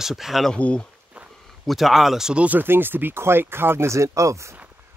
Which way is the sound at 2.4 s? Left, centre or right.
Right.